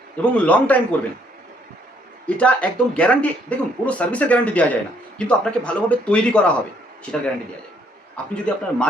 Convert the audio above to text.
এবং long time করবেন, এটা একদম গ্যারান্টি। দেখুন, কোনো সার্ভিসের গ্যারান্টি দেওয়া যায় না, কিন্তু আপনাকে ভালোভাবে তৈরি করা হবে সেটার গ্যারান্টি দেওয়া যায়। আপনি যদি আপনার মা